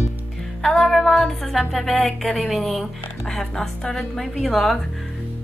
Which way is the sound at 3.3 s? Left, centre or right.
Centre.